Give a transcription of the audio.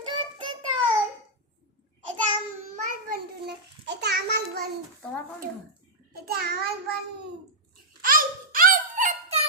এটা আমার বন্ধু না, এটা আমার বন্ধু। তোমার বন্ধু? এটা আমার বন্ধু। এই এই।